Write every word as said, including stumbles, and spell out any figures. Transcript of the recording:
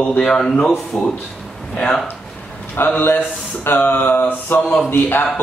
They are no food, yeah, unless uh, some of the apple.